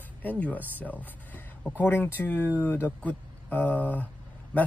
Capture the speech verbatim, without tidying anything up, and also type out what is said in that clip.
and yourself. According to the good uh,